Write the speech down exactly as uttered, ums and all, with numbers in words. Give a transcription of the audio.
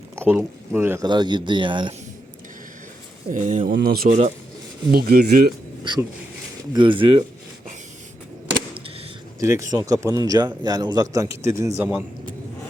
Kolum buraya kadar girdi yani. Ee, ondan sonra bu gözü, şu gözü direksiyon kapanınca, yani uzaktan kilitlediğiniz zaman.